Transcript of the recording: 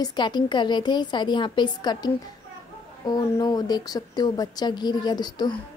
Skating कर रहे थे शायद यहाँ पे स्केटिंग। ओ नो, देख सकते हो बच्चा गिर गया दोस्तों।